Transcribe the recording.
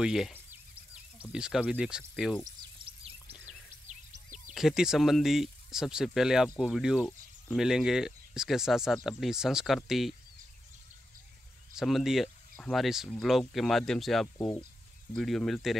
ये अब इसका भी देख सकते हो। खेती संबंधी सबसे पहले आपको वीडियो मिलेंगे, इसके साथ साथ अपनी संस्कृति संबंधी हमारे इस ब्लॉग के माध्यम से आपको वीडियो मिलते रहे।